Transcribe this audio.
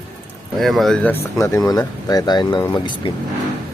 Ayan mga lodi, stock natin muna. Tayo tayo ng mag-spin.